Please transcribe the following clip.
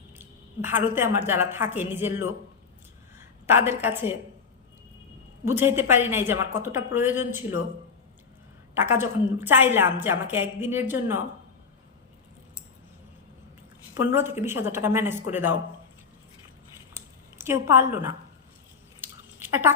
ভারতে আমার যারা থাকে নিজের লোক, তাদের কাছে বুঝাইতে পারি নাই যে আমার কতটা প্রয়োজন ছিল। টাকা যখন চাইলাম যে আমাকে একদিনের জন্য 15 থেকে 20 হাজার টাকা ম্যানেজ করে দাও, কেউ পারলো না। আর।